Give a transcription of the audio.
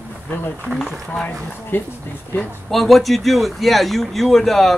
Village to supply these kits? Well, what you do is, yeah, you would.